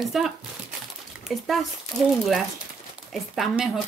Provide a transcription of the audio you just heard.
Estas junglas están mejor.